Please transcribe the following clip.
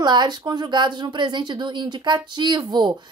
Conjugados no presente do indicativo.